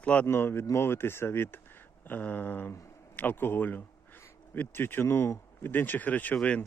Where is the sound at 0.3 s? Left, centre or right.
Left.